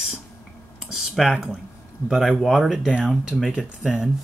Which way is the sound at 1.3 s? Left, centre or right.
Centre.